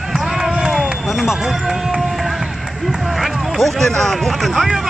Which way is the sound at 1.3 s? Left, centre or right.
Centre.